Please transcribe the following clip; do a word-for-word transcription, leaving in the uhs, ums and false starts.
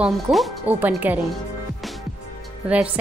को ओपन करें। वेबसाइट।